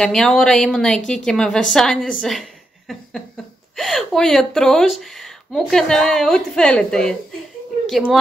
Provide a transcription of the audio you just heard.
Για μια ώρα ήμουνα εκεί και με βασάνιζε ο γιατρός, μου έκανε ό,τι θέλετε. Και μου